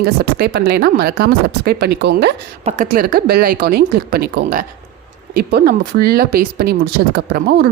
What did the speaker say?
நீங்கள் சப்ஸ்கிரைப் பண்ணலைன்னா மறக்காமல் சப்ஸ்கிரைப் பண்ணிக்கோங்க. பக்கத்தில் இருக்க பெல் ஐக்கானையும் கிளிக் பண்ணிக்கோங்க. இப்போ நம்ம ஃபுல்லாக பேஸ்ட் பண்ணி முடிச்சதுக்கப்புறமா ஒரு